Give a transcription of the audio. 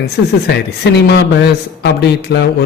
சரி, cinema bus அப்டேட்ல ஒரு